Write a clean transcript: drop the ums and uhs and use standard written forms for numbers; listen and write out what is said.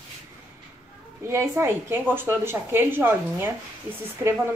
E é isso aí. Quem gostou, deixa aquele joinha e se inscreva no